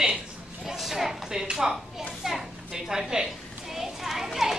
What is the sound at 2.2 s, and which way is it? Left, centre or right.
Children playing, centre.